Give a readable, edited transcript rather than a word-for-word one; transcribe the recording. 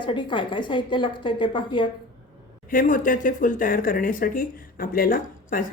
यासाठी काय काय साहित्य लागतं ते पाहूयात. हे मोत्याचे फूल तयार करण्यासाठी आपल्याला 5